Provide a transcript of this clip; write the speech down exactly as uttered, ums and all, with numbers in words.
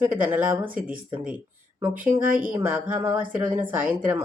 ధనలాభం సిద్ధిస్తుంది. ముఖ్యంగా ఈ మాఘ అమావాస్య రోజున సాయంత్రం.